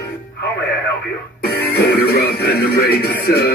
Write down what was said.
How may I help you? Order up and I'm ready to serve.